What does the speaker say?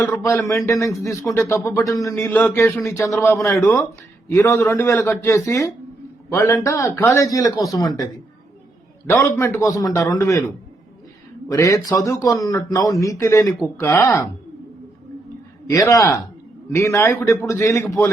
రూపాయలు మెయింటెనెన్స్ తీసుకుంటే తప్పుపట్టిన నీ లోకేష్, నీ చంద్రబాబు నాయుడు ఈ రోజు 2000 కట్ చేసి వాళ్ళంట కాలేజీల కోసం అంటే, డెవలప్మెంట్ కోసం అంట 2000. ఒరే చదువుకోనున్నట్టున్నావు నీతి లేని కుక్క. ఏరా నీ నాయకుడు ఎప్పుడు జైలుకి పోలే.